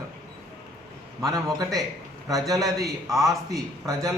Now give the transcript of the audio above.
మనం ఒకటే, ప్రజలది ఆస్తి, ప్రజల.